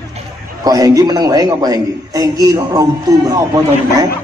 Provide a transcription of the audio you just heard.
Kok Hengki meneng wae ngopo Hengki? Hengki loro utu, Bang. Apa to? Eh?